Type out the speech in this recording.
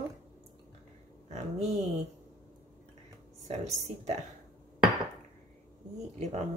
A mi salsita. Y le vamos.